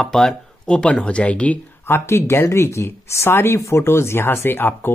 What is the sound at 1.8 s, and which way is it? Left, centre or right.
Speech, left.